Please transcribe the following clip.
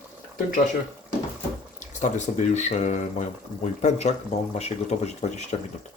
W tym czasie wstawię sobie już mój pęczek, bo on ma się gotować 20 minut.